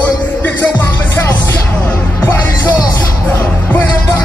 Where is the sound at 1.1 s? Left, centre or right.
Left.